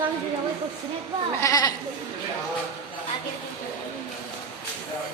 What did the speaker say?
আমি দুলাভাই করছি না একবার।